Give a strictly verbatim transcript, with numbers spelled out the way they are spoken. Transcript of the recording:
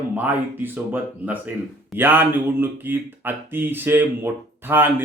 महायुतीसोबत नसेल. या निवडणुकीत अतिशय मोठा.